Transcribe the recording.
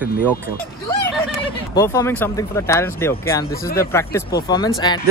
Okay. Performing something for the Talents Day, okay, and this is the practice performance, and